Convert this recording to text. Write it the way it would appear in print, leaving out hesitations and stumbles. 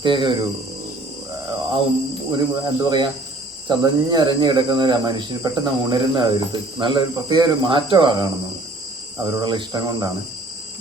പ്രത്യേക ഒരു എന്താ പറയുക, ചതഞ്ഞരഞ്ഞ് കിടക്കുന്ന ഒരു മനുഷ്യന് പെട്ടെന്ന് ഉണരുന്ന ഒരു നല്ലൊരു പ്രത്യേക ഒരു മാറ്റമാണ് കാണുന്നത്. അവരോടുള്ള ഇഷ്ടം കൊണ്ടാണ്.